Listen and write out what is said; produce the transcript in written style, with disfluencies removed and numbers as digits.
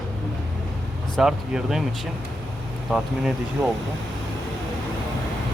Sert girdiğim için tatmin edici oldu.